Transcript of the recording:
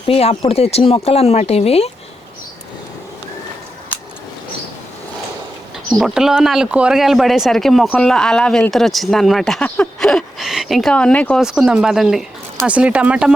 అప్పుడు తెచ్చిన మొక్కలు అన్నమాట ఇవి. బుట్టలో 4 కూరగాయలు పడేసరికి మొక్కల్లో అలా వెలుతురు వచ్చింది అనమాట. ఇంకా ఉన్నాయి, కోసుకుందాం పదండి. అసలు ఈ టమాటా.